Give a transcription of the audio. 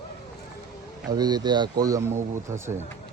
આવી રીતે આ કોલમ ઊભું થશે.